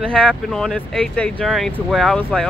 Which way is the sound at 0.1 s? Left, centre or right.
Centre.